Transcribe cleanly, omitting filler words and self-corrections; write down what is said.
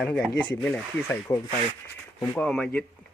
ทุกอย่าง20นี่แหละที่ใส่โคมไฟ ผมก็เอามายึด